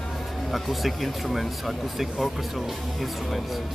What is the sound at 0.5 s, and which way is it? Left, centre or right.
Speech, centre.